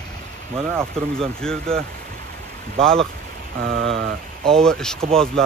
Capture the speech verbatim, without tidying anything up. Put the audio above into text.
Mana avtorimiz ham shu yerda. Baliq ovi ishqibozlari.